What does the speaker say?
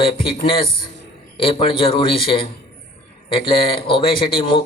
Fitness એ પણ જરૂરી છે, એટલે ઓબેસિટી મુક્ત.